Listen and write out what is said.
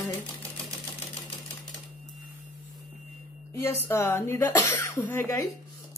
है। Yes, needle है guys.